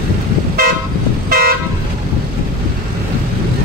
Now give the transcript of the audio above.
(no speech)